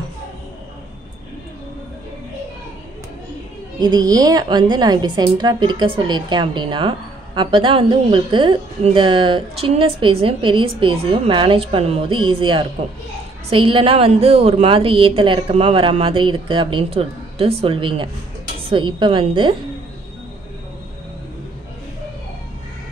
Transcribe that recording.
இது ஏன் வந்து நான் இப்படி சென்டராக பிரிக்க சொல்லியிருக்கேன் அப்படின்னா, அப்போ தான் வந்து உங்களுக்கு இந்த சின்ன ஸ்பேஸையும் பெரிய ஸ்பேஸையும் மேனேஜ் பண்ணும்போது ஈஸியாக இருக்கும். ஸோ இல்லைனா வந்து ஒரு மாதிரி ஏத்தல இறக்கமாக வர மாதிரி இருக்குது அப்படின்னு சொல்லிட்டு சொல்வீங்க. ஸோ இப்போ வந்து